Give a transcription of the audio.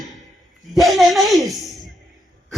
Denemeyiz.